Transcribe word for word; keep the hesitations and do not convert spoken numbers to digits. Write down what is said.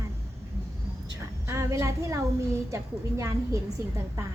ใช่ อ่าเวลาที่เรามีจักขุวิญญาณเห็นสิ่งต่างๆ